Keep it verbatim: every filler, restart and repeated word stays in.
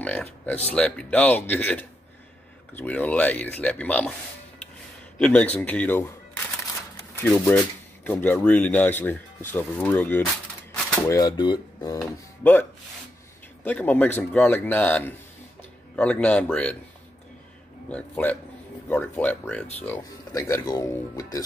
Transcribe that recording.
Man, that slap your dog good. 'Cause we don't like you to slap your mama. Did make some keto, keto bread. Comes out really nicely. This stuff is real good the way I do it. Um, but I think I'm gonna make some garlic naan. Garlic naan bread. Like flat, garlic flat bread. So I think that'll go with this.